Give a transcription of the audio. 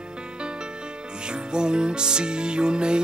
You won't see your name.